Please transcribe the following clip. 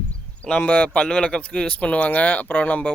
நம்ம பல் விளக்கறதுக்கு யூஸ் பண்ணுவாங்க. அப்புறம் நம்ம.